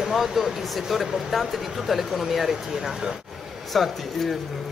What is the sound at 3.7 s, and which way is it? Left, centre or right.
Speech, centre.